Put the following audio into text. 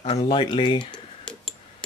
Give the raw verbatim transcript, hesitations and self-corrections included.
And lightly